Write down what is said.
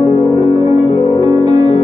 (no speech)